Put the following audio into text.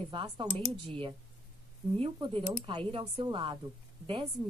Devasta ao meio-dia. 1000 poderão cair ao seu lado, 10.000.